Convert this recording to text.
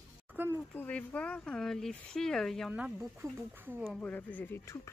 Comme vous pouvez voir, les filles, il y en a beaucoup, beaucoup. Hein. Voilà, vous avez tout.